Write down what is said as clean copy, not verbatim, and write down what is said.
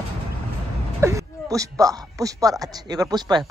पुष्पा, पुष्पा राज, एक बार पुष्पा है।